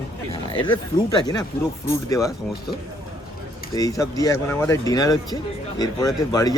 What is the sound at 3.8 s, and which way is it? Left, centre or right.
Speech, centre.